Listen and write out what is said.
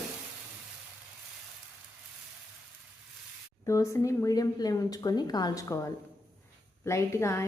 దోశని medium flame ఉంచుకొని కాల్చుకోవాలి. లైట్గా.